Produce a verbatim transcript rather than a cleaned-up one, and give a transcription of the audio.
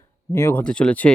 নিয়োগ হতে চলেছে।